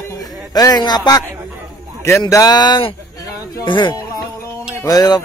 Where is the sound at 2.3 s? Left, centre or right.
Left.